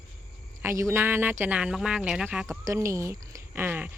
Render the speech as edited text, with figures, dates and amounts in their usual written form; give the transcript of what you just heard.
อายุน่าจะนานมากๆแล้วนะคะ กับต้นนี้